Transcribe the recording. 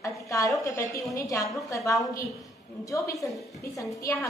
अधिकारों के प्रति उन्हें जागरूक करवाऊंगी। जो भी विसंगतियाँ।